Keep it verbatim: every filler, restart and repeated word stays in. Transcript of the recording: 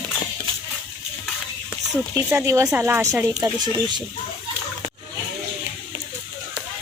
सुट्टीचा दिवस आला आषाढी एकादशी दिवशी.